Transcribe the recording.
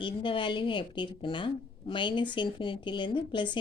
இந்த வேல்யூ எப்படி இருக்குன்னா, மைனஸ் இன்ஃபினிட்டிலேருந்து ப்ளஸ்.